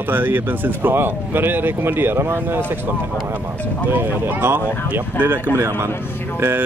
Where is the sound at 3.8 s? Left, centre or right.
Right.